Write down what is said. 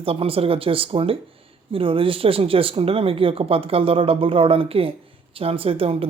తప్పనిసరిగా చేసుకోండి. మీరు రిజిస్ట్రేషన్ చేసుకుంటేనే మీకు ఈ యొక్క పథకాల ద్వారా డబ్బులు రావడానికి ఛాన్స్ అయితే ఉంటుంది.